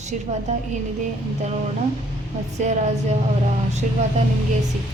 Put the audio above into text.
ಆಶೀರ್ವಾದ ಏನಿದೆ ಅಂತ ನೋಡೋಣ. ಮತ್ಸ್ಯರಾಜ ಅವರ ಆಶೀರ್ವಾದ ನಿಮಗೆ.